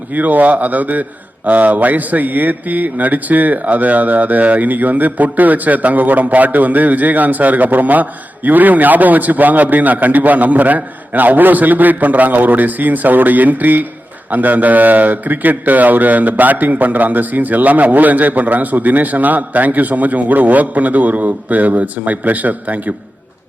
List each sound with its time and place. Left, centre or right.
0.1 s a man's voice: right